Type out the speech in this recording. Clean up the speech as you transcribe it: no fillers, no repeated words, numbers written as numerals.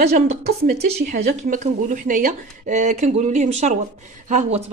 ما جا مدقس ما حتى شي حاجة، كما كنقولوا حنايا كنقولوا ليه مشروط. ها هو.